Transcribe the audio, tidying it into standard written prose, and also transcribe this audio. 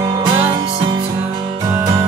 When September.